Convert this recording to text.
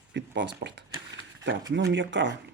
Під паспорт. Так, ну м'яка.